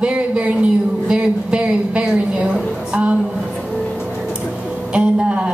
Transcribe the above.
Very, very new, very, very, very new. And